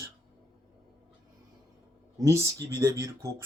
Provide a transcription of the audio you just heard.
Mis gibi de bir kokusu.